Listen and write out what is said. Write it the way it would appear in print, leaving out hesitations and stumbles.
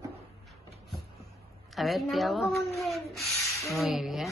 A ver, Tiago. Muy bien.